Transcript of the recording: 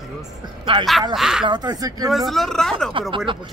Ahí está, la otra dice que no. No es lo raro, pero bueno, porque